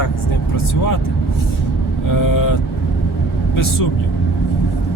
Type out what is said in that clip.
З ним працювати. Без сумніву.